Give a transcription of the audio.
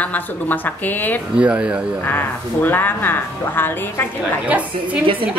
Masuk rumah sakit. Iya. Ah, pulang ah, 2 hari kan kita.